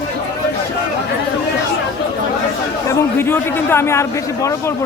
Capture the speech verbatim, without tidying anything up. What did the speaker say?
এবং ভিডিওটি কিন্তু আমি আর বেশি বড় করব।